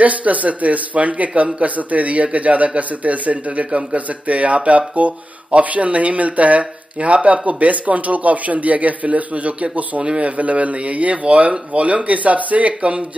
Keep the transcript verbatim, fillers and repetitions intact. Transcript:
Adjust कर सकते हैं, फ्रंट के कम कर सकते हैं, रियर के ज्यादा कर सकते हैं, सेंटर के कम कर सकते हैं। यहाँ पे आपको ऑप्शन नहीं मिलता है। यहाँ पे आपको बेस कंट्रोल का ऑप्शन दिया गया फिलिप्स में, जो कि आपको सोनी में अवेलेबल नहीं है। ये वॉल्यूम के हिसाब से ये कम।